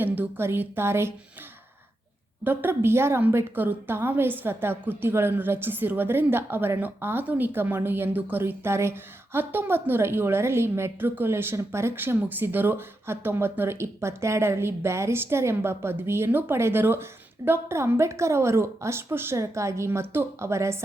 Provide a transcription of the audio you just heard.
ಎಂದು ಕರೆಯುತ್ತಾರೆ. Doctor BR. Ambedkar ತಾವೇ ಸ್ವತಃ ಕೃತಿಗಳನ್ನು ರಚಿಸಿರುವುದರಿಂದ ಅವರನ್ನು ಆಧುನಿಕ ಮನು ಎಂದು ಕರೆಯುತ್ತಾರೆ. 1907ರಲ್ಲಿ ಮೆಟ್ರಿಕ್ಯುಲೇಷನ್ ಪರೀಕ್ಷೆ ಮುಗಿಸಿದರು. 1922ರಲ್ಲಿ ಬ್ಯಾರಿಸ್ಟರ್ ಎಂಬ ಪದವಿಯನ್ನು ಪಡೆದರು. ಡಾಕ್ಟರ್ ಅಂಬೇಡ್ಕರ್ ಅವರು ಅಸ್ಪೃಶ್ಯರಿಗಾಗಿ ಮತ್ತು ಅವರ.